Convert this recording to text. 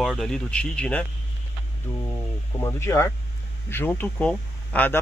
Bordo ali do TID, né? Do comando de ar, junto com a